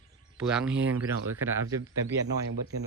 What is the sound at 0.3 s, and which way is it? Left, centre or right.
Speech, centre.